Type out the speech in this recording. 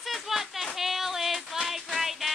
This is what the hail is like right now.